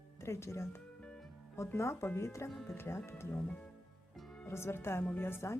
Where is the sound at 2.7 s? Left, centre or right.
Left.